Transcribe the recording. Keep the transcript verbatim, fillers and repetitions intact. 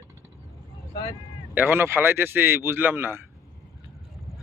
এখনো ফালাইতেছে, বুঝলাম না।